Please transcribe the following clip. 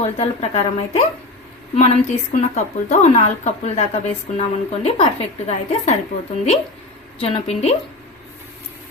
కొలతల ప్రకారం అయితే మనం తీసుకున్న కప్పులతో 4 కప్పుల దాకా వేసుకున్నాం అనుకోండి, పర్ఫెక్ట్గా అయితే సరిపోతుంది జొన్నపిండి.